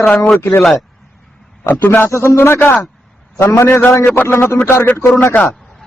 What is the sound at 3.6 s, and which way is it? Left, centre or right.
Speech, left.